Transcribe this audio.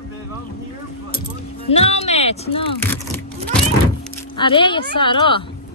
Não, Matt, não. Areia, Sara, ó.